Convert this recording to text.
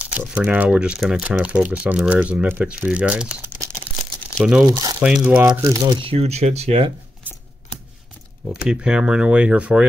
But for now, we're just going to kind of focus on the rares and mythics for you guys. So no Planeswalkers, no huge hits yet. We'll keep hammering away here for you.